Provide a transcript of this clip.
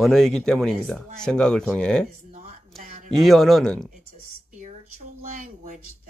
언어이기 때문입니다. 생각을 통해. 이 언어는